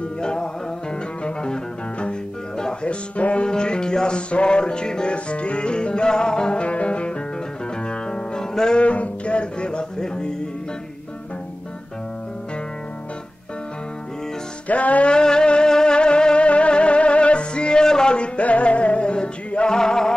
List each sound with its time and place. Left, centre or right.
0.2 s music: centre
3.4 s music: left
8.8 s music: left
14.7 s music: left
15.0 s music: left